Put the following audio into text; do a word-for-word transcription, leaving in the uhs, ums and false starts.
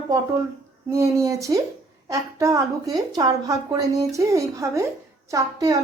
পটল নিয়ে নিয়েছি, একটা আলুকে চার ভাগ করে নিয়েছি। এইভাবে চারটে আলু।